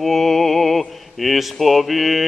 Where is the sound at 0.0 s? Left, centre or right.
Centre.